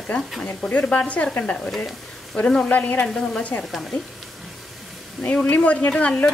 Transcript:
മഞ്ഞൾപ്പൊടി ഒരുപാട് ചേർക്കണ്ട, ഒരു നുള്ളോ അല്ലെങ്കിൽ രണ്ട് നുള്ളോ ചേർത്താൽ മതി. ഈ ഉള്ളി മൊരിഞ്ഞിട്ട് നല്ലൊരു